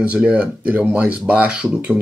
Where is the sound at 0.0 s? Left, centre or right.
Centre.